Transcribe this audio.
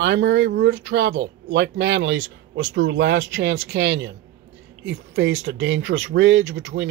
Primary route of travel, like Manley's, was through Last Chance Canyon. He faced a dangerous ridge between